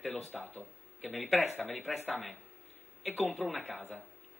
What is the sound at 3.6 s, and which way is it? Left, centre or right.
Speech, right.